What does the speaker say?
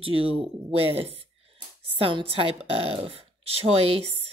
Do with some type of choice.